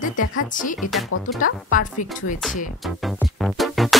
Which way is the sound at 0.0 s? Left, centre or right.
Left.